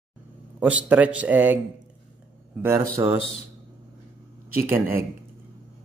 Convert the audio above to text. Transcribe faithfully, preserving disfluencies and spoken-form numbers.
Ostrich egg versus chicken egg.